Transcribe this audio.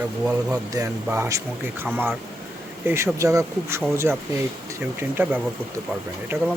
গোয়াল ঘর দেন বা হাঁস মুরগির খামার, এইসব জায়গা খুব সহজে আপনি এই থেরোটিনটা ব্যবহার করতে পারবেন। এটা হলো।